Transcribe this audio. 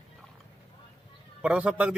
प्रजासत्ताक.